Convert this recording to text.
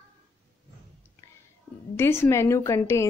This menu contains